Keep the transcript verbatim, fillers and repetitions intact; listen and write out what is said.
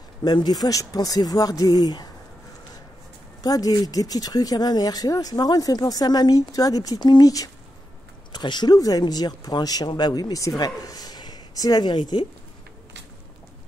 Même des fois, je pensais voir des... Toi, des, des petits trucs à ma mère. Je sais, ah, c'est marrant, il me fait penser à mamie, tu vois, des petites mimiques. Très chelou, vous allez me dire, pour un chien. Bah oui, mais c'est vrai. C'est la vérité.